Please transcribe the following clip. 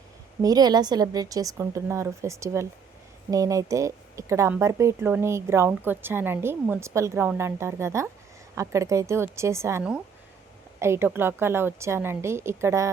మీరు ఎలా సెలబ్రేట్ చేసుకుంటున్నారు ఫెస్టివల్? నేనైతే ఇక్కడ అంబర్పేటలోని గ్రౌండ్కి వచ్చానండి. మున్సిపల్ గ్రౌండ్ అంటారు కదా, అక్కడికైతే వచ్చేసాను. 8 o'clock అలా వచ్చానండి. ఇక్కడ.